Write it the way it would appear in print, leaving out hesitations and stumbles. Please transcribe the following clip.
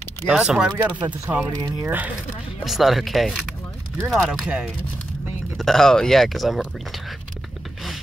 Yeah, that's right. We got offensive comedy in here. That's not okay. You're not okay. Oh, yeah, because I'm a retard.